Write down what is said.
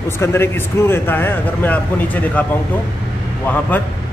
उसके अंदर एक स्क्रू रहता है, अगर मैं आपको नीचे दिखा पाऊँ तो वहाँ पर।